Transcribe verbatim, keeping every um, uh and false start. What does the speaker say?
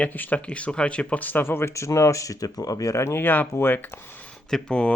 Jakichś takich, słuchajcie, podstawowych czynności typu obieranie jabłek, typu